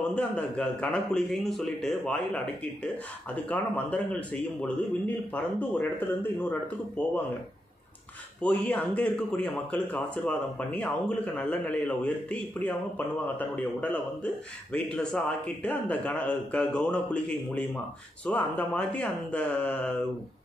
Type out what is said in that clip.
வந்து அந்த கனக்குளிகைன்னு சொல்லிட்டு வாயில் அடக்கிட்டு அதுக்கான மந்திரங்கள் செய்யும் பொழுது விண்ணில் பறந்து ஒரு இடத்துல இருந்து இன்னொரு இடத்துக்கு போவாங்க. போய் அங்கே இருக்கக்கூடிய மக்களுக்கு ஆசீர்வாதம் பண்ணி அவங்களுக்கு நல்ல நிலையில் உயர்த்தி இப்படி அவங்க பண்ணுவாங்க. தன்னுடைய உடலை வந்து வெயிட்லெஸ்ஸாக ஆக்கிட்டு அந்த கவுன குளிகை மூலியமா. ஸோ அந்த மாதிரி அந்த